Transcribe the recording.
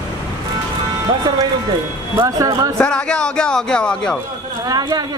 बस सर वही रुक जाइए। बस सर, बस सर आगे आओ, आगे आओ, आगे आओ, आगे आओ। आगे आगे।